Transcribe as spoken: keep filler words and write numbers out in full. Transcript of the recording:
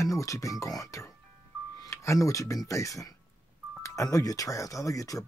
I know what you've been going through. I know what you've been facing. I know your trials. I know your tribulations.